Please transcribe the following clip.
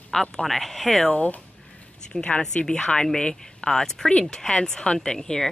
Up on a hill, as you can kind of see behind me. It's pretty intense hunting here.